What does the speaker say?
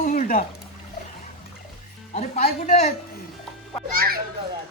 उलटा. अरे, पाय कुठे आहेत?